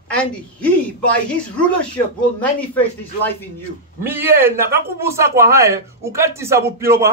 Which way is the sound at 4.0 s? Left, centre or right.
Centre.